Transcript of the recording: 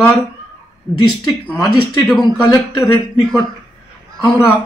District magistrate এবং কালেক্টরের নিকট আমরা।